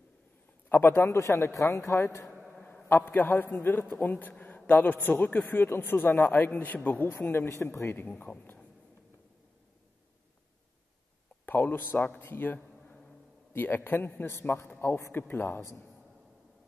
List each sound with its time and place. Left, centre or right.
0.7 s a man's voice: left
1.0 s speech: left
2.6 s a sound: left
3.1 s a man's voice: left
11.4 s a man's voice: left